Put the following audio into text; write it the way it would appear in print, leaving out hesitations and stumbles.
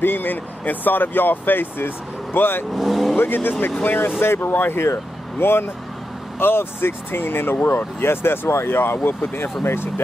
Beaming inside of y'all faces. But look at this McLaren Sabre right here. One of 16 in the world. Yes, that's right, y'all. I will put the information down.